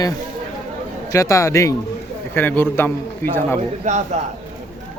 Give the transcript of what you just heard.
ক্রেতা নেই এখানে, গরুর দাম কি জানাবো।